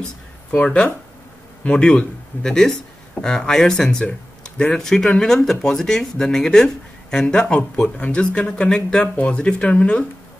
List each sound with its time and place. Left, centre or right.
0.5 s speech: centre